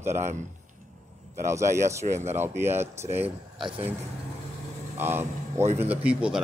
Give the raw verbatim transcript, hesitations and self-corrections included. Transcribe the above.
That I'm that I was at yesterday and that I'll be at today, I think, um, or even the people that